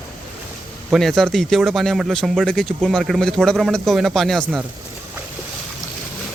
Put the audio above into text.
पण याचा अर्थ इथे एवढं पाणी आहे म्हटलं 100% चिपळूण मार्केटमध्ये थोड्या प्रमाणात का होईना पाणी असणार.